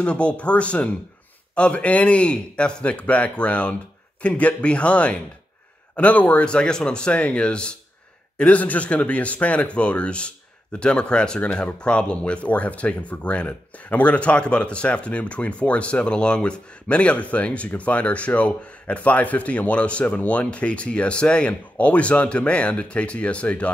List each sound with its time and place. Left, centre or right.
0.0 s speech: left
6.4 s speech: centre